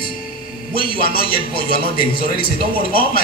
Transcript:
When you are not yet born, you are not there. He's already said, don't worry, all my